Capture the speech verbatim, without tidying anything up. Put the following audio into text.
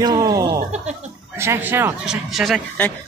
Yo, sai sai sai sai sai.